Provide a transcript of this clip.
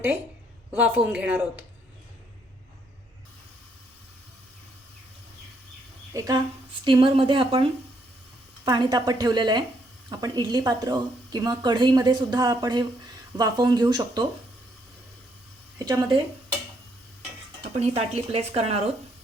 ते वाफवून घेणार आहोत. एका स्टीमरमध्ये आपण पाणी तापत ठेवलेलं आहे. आपण इडली पात्र किंवा कढईमध्ये सुद्धा आपण हे वाफवून घेऊ शकतो. ह्याच्यामध्ये आपण ही ताटली प्लेस करणार आहोत.